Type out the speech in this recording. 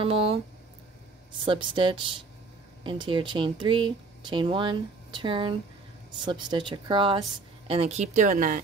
Normal, slip stitch into your chain 3, chain 1, turn, slip stitch across, and then keep doing that.